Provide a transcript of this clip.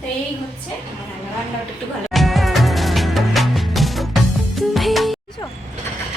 তো এই হচ্ছে আমার রান্না। রান্নাটা একটু ভালো।